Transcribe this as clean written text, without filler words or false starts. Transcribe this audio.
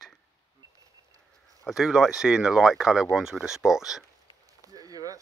I do like seeing the light coloured ones with the spots. Yeah, that's